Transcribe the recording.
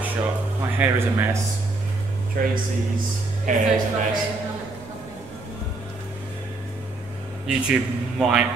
Shop. My hair is a mess. Tracy's hair is a mess. YouTube might